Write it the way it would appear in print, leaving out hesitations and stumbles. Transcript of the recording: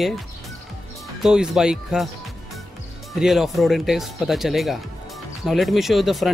तो इस बाइक का real off roading test पता चलेगा। Now let me show the front.